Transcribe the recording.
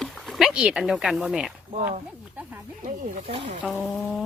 แมงอีดอันเดียวกันบ่แม่ บ่ แมงอีกก็ตั้งหาก อ๋อ